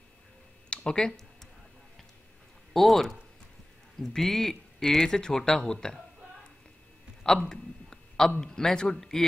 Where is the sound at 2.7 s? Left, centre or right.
Centre.